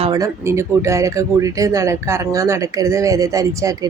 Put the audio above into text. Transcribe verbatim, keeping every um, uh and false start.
നിന്റെ കൂട്ടുകാരൊക്കെ കൂടിയിട്ട് നട കറങ്ങാൻ നടക്കരുത്, വേദയെ തനിച്ചാക്കരുത്.